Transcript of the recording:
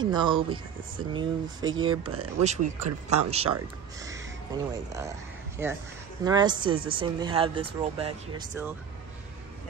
No, because it's a new figure, but I wish we could have found Shark. Anyways, yeah. And the rest is the same. They have this roll back here still.